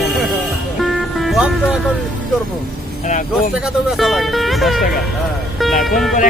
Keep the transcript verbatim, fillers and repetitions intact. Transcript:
কম তো এখন কি করবো? দশ হ্যাঁ, কম। টাকা তো বেচা লাগে। দশ টাকা। হ্যাঁ। না, কম করে।